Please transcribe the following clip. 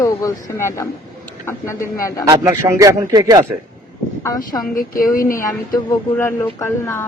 ও বলছে ম্যাডাম, আপনাদের ম্যাডাম। আপনার সঙ্গে এখন কে কে আছে? আমার সঙ্গে কেউই নেই, আমি তো বগুড়ার লোকাল না।